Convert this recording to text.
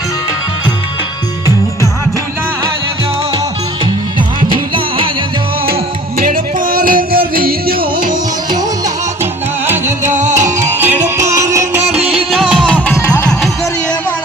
ઝૂલા ઝુલાય જો, ઝૂલા ઝુલાય જો, મેળ પાર કરી દો, ઝૂલા ઝુલાય જો, મેળ પાર કરી દો. મારા હેંગરીએ.